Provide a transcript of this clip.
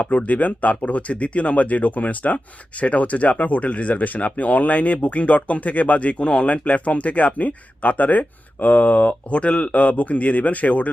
Upload দিবেন। তারপর হচ্ছে দ্বিতীয় নাম্বার যে ডকুমেন্টসটা, সেটা হচ্ছে যে আপনার হোটেল রিজার্ভেশন। আপনি অনলাইনে booking.com থেকে বা যে কোনো অনলাইন প্ল্যাটফর্ম থেকে আপনি কাতারে হোটেল বুকিং দিয়ে নেবেন। সেই হোটেল